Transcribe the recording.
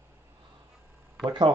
Look how